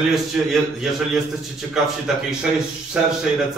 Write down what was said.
Jeżeli jesteście ciekawsi takiej szerszej recenzji,